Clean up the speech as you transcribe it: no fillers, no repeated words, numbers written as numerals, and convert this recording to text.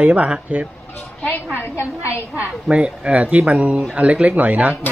ป่ะฮะเชฟ ใช่ค่ะกระเทียมไทยค่ะ ไม่ที่มันอันเล็กๆหน่อยนะ